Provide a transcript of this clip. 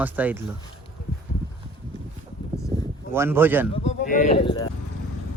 मस्त आहे इथलं वनभोजन.